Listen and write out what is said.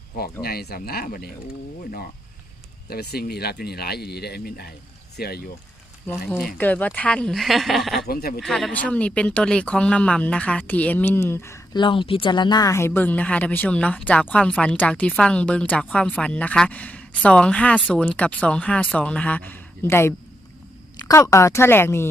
คอกใหญ่สำนะบัดนี้โอ้ยเนาะ แต่ว่าสิ่งลี้ลับอยู่นี่หลายอีหลีได้อแอดมินไอเชื่ออยู่ โอ้โหเกิดว่าท่าน ครับผมท่านผู้ชม ค่ะท่านผู้ชมนี่เป็นตัวเลขของน้ำหม่ำนะคะที่เอมินลองพิจารณาให้เบิ่งนะคะท่านผู้ชมเนาะจากความฝันจากที่ฟังเบิ่งจากความฝันนะคะ250กับ252นะคะได้ก็เทื่อแรกนี่